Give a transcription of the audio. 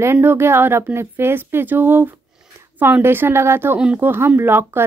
Blend हो गया और अपने फेस पे जो वो फाउंडेशन लगा था उनको हम लॉक कर।